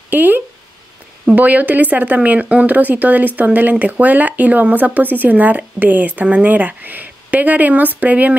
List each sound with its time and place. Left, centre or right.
0.1 s speech: right